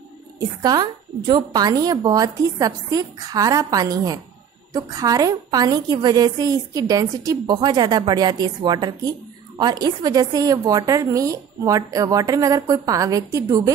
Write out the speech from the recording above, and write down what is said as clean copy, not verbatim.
इसका जो पानी है बहुत ही सबसे खारा पानी है। तो खारे पानी की वजह से इसकी डेंसिटी बहुत ज़्यादा बढ़ जाती है इस वाटर की, और इस वजह से ये वाटर में अगर कोई व्यक्ति डूबे।